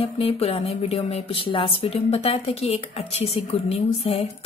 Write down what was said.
अपने पुराने वीडियो में, पिछले लास्ट वीडियो में बताया था कि एक अच्छी सी गुड न्यूज़ है।